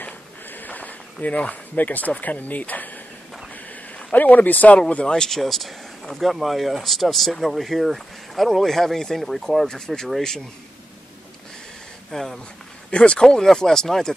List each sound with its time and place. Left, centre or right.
0.0 s a sound: left
4.7 s speech: centre
12.1 s speech: centre
12.9 s speech: centre